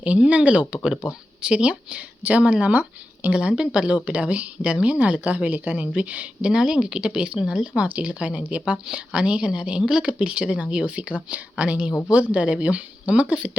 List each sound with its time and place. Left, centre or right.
0.3 s a woman's voice: right
2.7 s speech: right
3.3 s a woman's voice: right